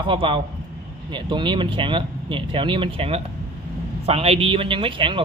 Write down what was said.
ครอบวาล์ว เนี่ยตรงนี้มันแข็งแล้วเนี่ยแถวนี้มันแข็งแล้ว ฝั่งไอดีมันยังไม่แข็งหรอก